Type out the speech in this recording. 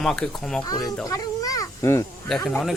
আমাকে ক্ষমা করে দাও। দেখেন অনেক।